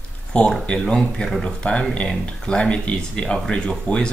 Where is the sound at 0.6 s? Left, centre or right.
Centre.